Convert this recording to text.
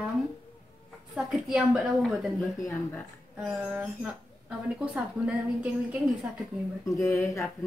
Saged piyambak napa mboten, Mbah? Nggih, piyambak. Napa niku sabunan wingking-wingking nggih saged nggih, Mbah? Nggih, sabun.